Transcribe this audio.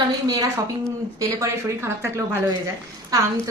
জানোই মেয়েরা শপিং পেলে পরে শরীর খারাপ থাকলেও ভালো হয়ে যায়। তা আমি তো।